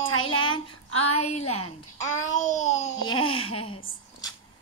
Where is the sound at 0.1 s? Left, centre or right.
Left.